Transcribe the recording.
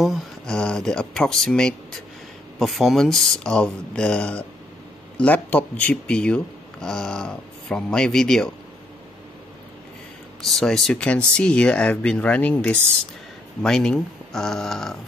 The approximate performance of the laptop GPU from my video. So as you can see here, I have been running this mining.